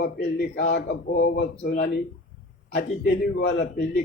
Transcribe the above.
పెళ్లి కాకపోవచ్చునని, అతి తెలివి వల్ల పెళ్లి.